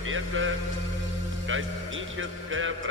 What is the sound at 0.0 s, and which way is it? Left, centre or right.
Music, right.